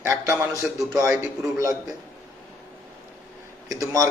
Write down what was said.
একটা মানুষের দুটো আইডি প্রুফ লাগবে, কিন্তু।